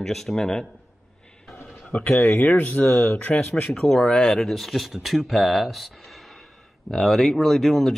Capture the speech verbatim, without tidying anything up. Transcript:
In just a minute. Okay, here's the transmission cooler I added. It's just a two-pass. Now, it ain't really doing the